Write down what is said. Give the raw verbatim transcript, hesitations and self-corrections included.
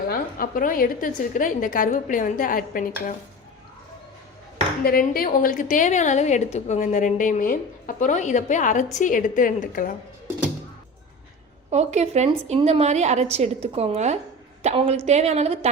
அப்புறம் எடுத்து வச்சுருக்கிற இந்த கருவேப்பிலையை வந்து ஆட் பண்ணிக்கலாம். இந்த ரெண்டையும் உங்களுக்கு தேவையான அளவு எடுத்துக்கோங்க, இந்த ரெண்டையுமே. அப்புறம் இதை போய் அரைச்சி எடுத்து எடுத்துக்கலாம். ஓகே ஃப்ரெண்ட்ஸ், இந்த மாதிரி அரைச்சி எடுத்துக்கோங்க. உங்களுக்கு தேவையான அளவு.